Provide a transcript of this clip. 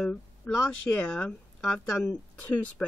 Last year I've done two spreads.